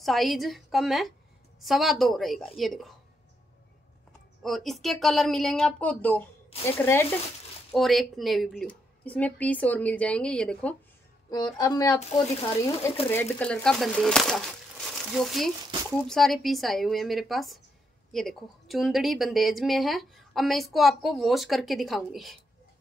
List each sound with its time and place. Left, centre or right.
0.0 s a woman's voice: centre
4.4 s a woman's voice: centre
11.2 s a woman's voice: centre
13.1 s a woman's voice: centre